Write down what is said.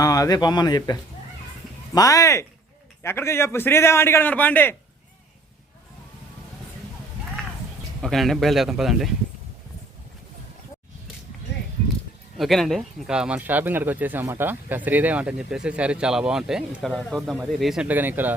అదే పొమ్మని చెప్పా. మాయ్ ఎక్కడికి చెప్పు, శ్రీదేవి ఆంటీ కాడ పండి. ఓకేనండి, బయలుదేరుతాం పదండి. ఓకేనండి, ఇంకా మన షాపింగ్ అక్కడికి వచ్చేసామన్నమాట. ఇంకా శ్రీదేవి అంటే అని చెప్పేసి శారీస్ చాలా బాగుంటాయి. ఇక్కడ చూద్దాం మరి. రీసెంట్గానే ఇక్కడ.